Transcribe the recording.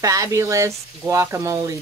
Fabulous guacamole.